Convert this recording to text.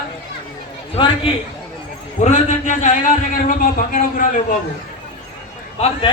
చివరికి పురోహితం చేసే అయ్యగారి దగ్గర కూడా మా బంగారం ఉంగరాలు లేవు బాబు. మాకు.